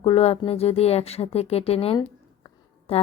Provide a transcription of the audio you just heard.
গুলো আপনি যদি একসাথে কেটে নেন।